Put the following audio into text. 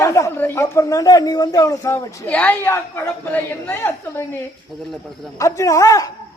அப்புறம் தாண்டா நீ வந்து அவனை சாவடிச்சிய. ஏன்யா குழப்பற? என்னையா சொல்ற நீ? அர்ஜுனா.